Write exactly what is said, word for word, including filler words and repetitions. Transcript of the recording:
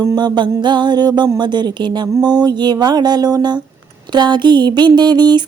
బంగారు బొమ్మ దొరికినమ్మో ఈ వాడలోన. రాగి బిందె.